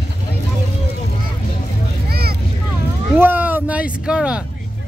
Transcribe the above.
Wow, nice car.